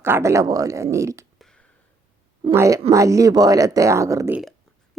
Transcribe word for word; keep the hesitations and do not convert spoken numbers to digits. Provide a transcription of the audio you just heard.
കടല പോലെ തന്നെ ഇരിക്കും, മല്ലി പോലത്തെ ആകൃതിയിൽ.